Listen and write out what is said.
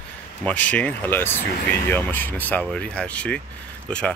ماشین، حالا SUV یا ماشین سواری، هرچی. دوچرخه.